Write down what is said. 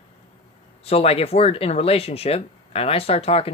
So, like, if we're in a relationship and I start talking